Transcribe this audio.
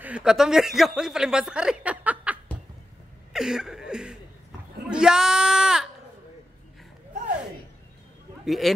Katong biar gawang paling basar. Ya. Ih,